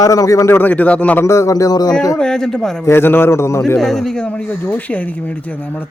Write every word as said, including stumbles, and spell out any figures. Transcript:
ആരാ നമുക്ക് ഈ വണ്ടി ഇവിടെ നിന്ന് കിട്ടിയത്? അത് നടന്റെ വണ്ടി എന്ന് പറഞ്ഞാൽ നമുക്ക് നമ്മുടെ ഏജന്റുമാരാണ്. ഏജന്റുമാർ കൊണ്ട് തന്ന വണ്ടിയല്ലേ? ഇതിന്റെ എനിക്ക് നമ്മുടെ ഈ ജോഷിയാ എനിക്ക് മേടിച്ചത്, നമ്മുടെ.